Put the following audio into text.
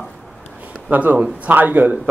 那这种差一个。